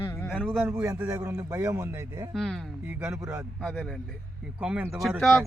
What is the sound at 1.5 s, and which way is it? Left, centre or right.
Speech, right.